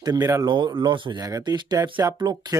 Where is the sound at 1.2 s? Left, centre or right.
Right.